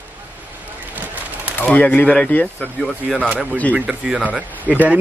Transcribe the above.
ये अगली वैरायटी है, सर्दियों का सीजन आ रहा है, विंटर सीजन आ रहा है। ये डेनिम।